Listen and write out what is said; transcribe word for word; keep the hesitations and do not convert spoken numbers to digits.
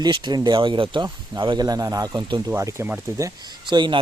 Trend ಯಾವಾಗಿರುತ್ತೋ ಆವಾಗೆಲ್ಲ ನಾನು ಹಾಕೊಂತಂದು ವಾಡಿಕೆ ಮಾಡ್ತಿದ್ದೆ. ಸೊ ಇನ್ನು.